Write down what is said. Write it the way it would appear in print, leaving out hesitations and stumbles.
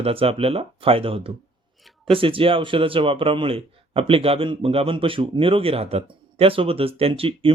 औषधाचा आपल्याला फायदा होतो. तसेच या औषधाच्या वापरामुळे आपले गाभण पशु निरोगी राहतात. त्यासोबतच त्यांची.